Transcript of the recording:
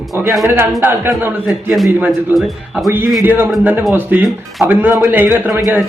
Okay, അങ്ങനെ രണ്ടാൾക്കാണ് നമ്മൾ set ചെയ്യാൻ തീരുമാനിച്ചിട്ടുള്ളത്. അപ്പൊ ഈ വീഡിയോ നമ്മൾ ഇന്ന് തന്നെ പോസ്റ്റ് ചെയ്യും. അപ്പൊ ഇന്ന് നമ്മൾ ലൈവ് എത്ര മണിക്കാണ്?